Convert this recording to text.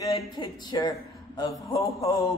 Good picture of Ho Ho.